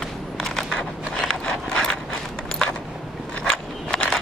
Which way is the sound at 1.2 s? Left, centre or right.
Centre.